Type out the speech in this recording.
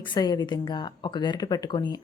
Mix అయ్యే విధంగా ఒక గరిటె పట్టుకొని.